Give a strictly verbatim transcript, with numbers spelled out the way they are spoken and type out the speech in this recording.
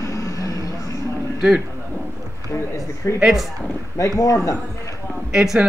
Dude. Is the creeper? It's... Make more of them. It's an